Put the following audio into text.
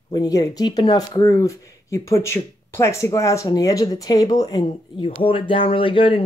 When you get a deep enough groove, you put your plexiglass on the edge of the table and you hold it down really good, and